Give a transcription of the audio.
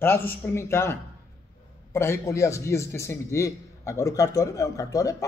Prazo suplementar para recolher as guias de TCMD. Agora o cartório não, o cartório é